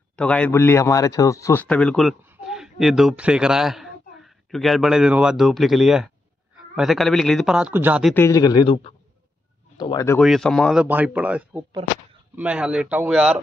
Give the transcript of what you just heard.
तो गाइस बुल्ली हमारे सुस्त है बिल्कुल, ये धूप सेक रहा है क्योंकि आज बड़े दिनों बाद धूप निकली है। वैसे कल भी निकली थी पर आज कुछ ज़्यादा ही तेज़ निकल रही है धूप। तो भाई देखो ये सामान है भाई पड़ा इसके ऊपर, मैं यहाँ लेटा हूँ यार।